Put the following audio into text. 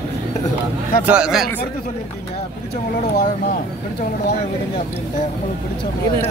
கருத்து சொல்லியிருக்கீங்க, பிடிச்சவங்களோட வாழணும், பிடிச்சவங்களோட வாழ விடுங்க அப்படின்ட்டு. உங்களுக்கு பிடிச்சவங்க.